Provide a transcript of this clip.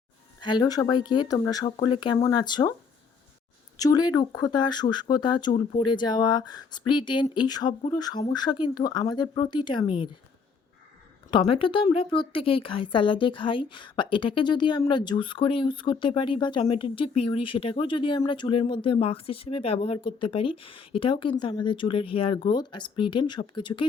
Hello সবাইকে, তোমরা সকলে কেমন আছো? চুলের রুক্ষতা, শুষ্কতা, চুল পড়ে যাওয়া, স্প্লিট এন্ড, এই সবগুলো সমস্যা কিন্তু আমাদের প্রতিটা মেয়ের। টমেটো তো আমরা প্রত্যেকেই খাই, স্যালাডে খাই, বা এটাকে যদি আমরা জুস করে ইউজ করতে পারি, বা টমেটোর যে পিউরি সেটাকেও যদি আমরা চুলের মধ্যে মাস্ক হিসেবে ব্যবহার করতে পারি, এটাও কিন্তু আমাদের চুলের hair growth R split and সব কিছুকেই।